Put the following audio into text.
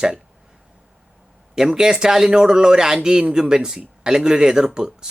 MK സ്റ്റാലിനോടുള്ള ഒരു anti ഇൻക്യുംബൻസി അല്ലെങ്കിൽ ഒരു എതിർപ്പ്.